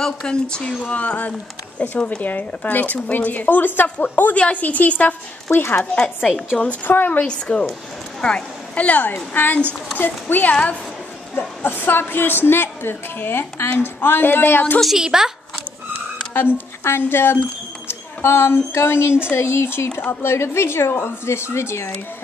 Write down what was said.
Welcome to our little video about all the stuff, all the ICT stuff we have at St John's Primary School. Right, hello, and we have a fabulous netbook here, and I'm they are Toshiba. I'm going into YouTube to upload a video of this video.